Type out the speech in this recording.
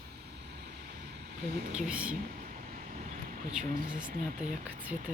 Привітки всім. Хочу вам засняти, як цвіте.